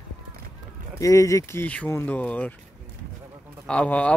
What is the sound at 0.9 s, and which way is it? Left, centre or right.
Speech, left.